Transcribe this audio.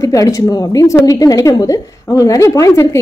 திருப்பி அடிச்சிடணும் அப்படின்னு சொல்லிட்டு நினைக்கும் போது அவங்களுக்கு நிறைய பாயிண்ட்ஸ் இருக்கு.